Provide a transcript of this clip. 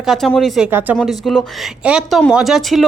কাঁচামরিচ, এই কাঁচামরিচগুলো এত মজা ছিল।